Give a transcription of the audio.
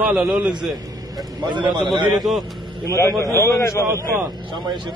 למעלה, לא לזה. מה זה למעלה? אם אתה מביא אותו נשמע עוד פעם. שם יש.